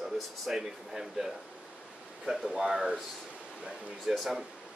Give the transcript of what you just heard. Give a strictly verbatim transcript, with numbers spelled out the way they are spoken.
So this will save me from having to cut the wires. I can use this. I'm